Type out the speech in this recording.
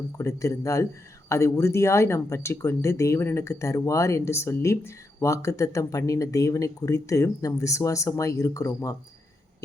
கொடுத்திருந்தால் அதை உறுதியாய் நாம் பற்றி கொண்டு தேவன் எனக்கு தருவார் என்று சொல்லி வாக்குத்தத்தம் பண்ணின தேவனை குறித்து நம் விசுவாசமாய் இருக்கிறோமா?